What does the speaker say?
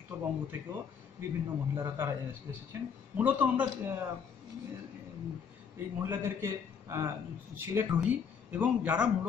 উত্তরবঙ্গ থেকেও বিভিন্ন মহিলারা তারা এসেছেন। মূলত আমরা এই মহিলাদেরকে সিলেক্ট হই এবং যারা মূলত।